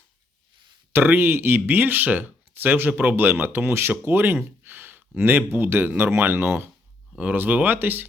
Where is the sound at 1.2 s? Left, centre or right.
Right.